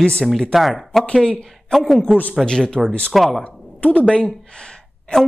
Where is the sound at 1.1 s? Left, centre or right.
Left.